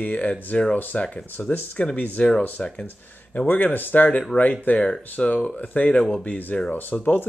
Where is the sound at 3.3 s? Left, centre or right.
Left.